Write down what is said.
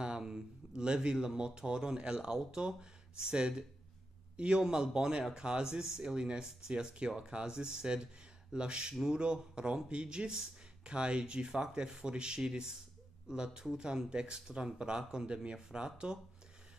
levi la motoron el aŭto, sed io malbone okazis, ili ne scias kio okazis, sed la ŝnuro rompiĝis kaj ĝi fakte forŝiris la tutan dekstran brakon de mia frato.